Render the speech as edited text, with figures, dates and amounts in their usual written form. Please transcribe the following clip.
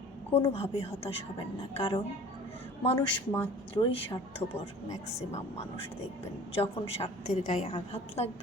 কোনোভাবে হতাশ হবেন না, কারণ মানুষ মাত্রই স্বার্থপর। ম্যাক্সিমাম মানুষ দেখবেন যখন স্বার্থের গায়ে আঘাত লাগবে।